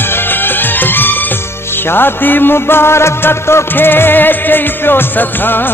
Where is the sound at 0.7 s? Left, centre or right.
Left.